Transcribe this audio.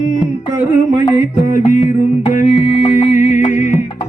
கருமையை தவிருங்கள்.